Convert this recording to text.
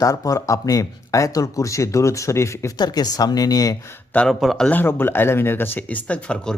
তারপর আপনি আয়াতুল কুরসি, দুরুদ শরীফ ইফতারকে সামনে নিয়ে তারপর আল্লাহ রব্বুল আলামিনের কাছে ইস্তেগফার করবেন।